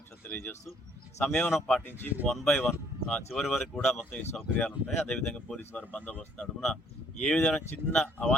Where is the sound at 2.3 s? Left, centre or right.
Centre.